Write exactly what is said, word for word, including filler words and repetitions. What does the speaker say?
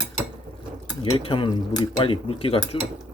이렇게 하면 물이 빨리 물기가 쭉.